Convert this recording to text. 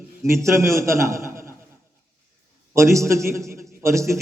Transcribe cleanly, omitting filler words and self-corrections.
मित्र मिळवताना परिस्थिती.